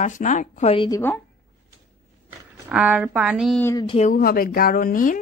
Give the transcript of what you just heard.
না, খয়েরি দিব। আর পানির ঢেউ হবে গাঢ় নীল।